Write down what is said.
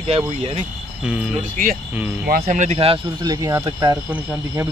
गायब हुई है नहीं, नोटिस की है? वहाँ से हमने दिखाया शुरू से लेके यहाँ तक पैर को निशान दिखे।